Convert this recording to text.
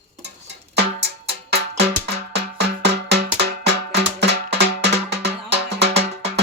(no speech)